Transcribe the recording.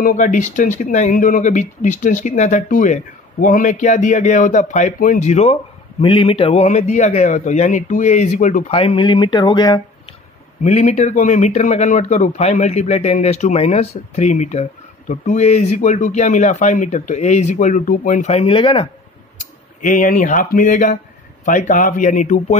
दोनों का डिस्टेंस कितना, इन दोनों के बीच डिस्टेंस कितना था 2a, वो हमें क्या दिया गया होता 5.0 मिलीमीटर, वो हमें दिया गया होता, यानी 2a is equal to 5 millimetre हो गया। मिलीमीटर को मैं मीटर में कन्वर्ट करूँ, 5 multiply 10 raise to -3 metre, तो 2a is equal to क्या मिला 5 मीटर, तो a is equal to 2.5 मिलेगा ना, a यानी हाफ मिलेगा, 5 का हाफ यानी 2.